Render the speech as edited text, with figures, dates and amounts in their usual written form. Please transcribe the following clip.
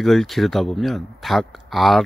을 기르다 보면 닭 알.